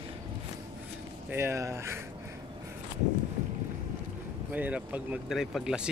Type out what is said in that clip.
Kaya mahirap pag mag-drive pag lasing.